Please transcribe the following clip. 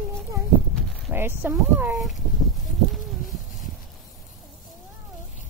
Where's some more?